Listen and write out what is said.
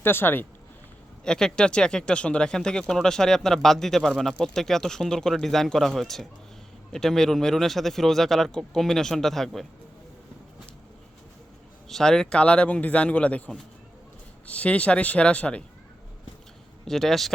একটা শাড়ি এক একটার চেয়ে এক একটা সুন্দর। এখান থেকে কোনোটা শাড়ি আপনারা বাদ দিতে পারবেন না, প্রত্যেকটা এত সুন্দর করে ডিজাইন করা হয়েছে। এটা মেরুন, মেরুনের সাথে ফিরোজা কালার কম্বিনেশনটা থাকবে। শাড়ির কালার এবং ডিজাইনগুলো দেখুন, সেই শাড়ি সেরা শাড়ি, যেটা অ্যাশ।